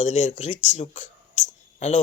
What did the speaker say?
அதிலே இருக்குது. Rich look நல்ல.